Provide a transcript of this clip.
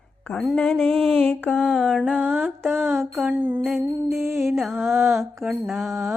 കണ്ണനെ കാണാത്ത കണ്ണെന്തിനാ കണ്ണാ.